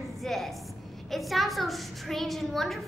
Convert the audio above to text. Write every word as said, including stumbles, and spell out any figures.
This. It sounds so strange and wonderful.